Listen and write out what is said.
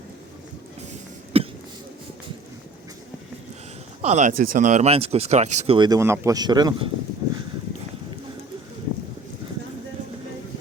А навіть це на Вірменську, з Краківської вийдемо на площу ринок.